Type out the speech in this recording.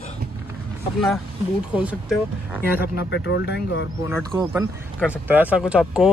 अपना बूट खोल सकते हो, यहाँ से अपना पेट्रोल टैंक और बोनट को ओपन कर सकते हो। ऐसा कुछ आपको।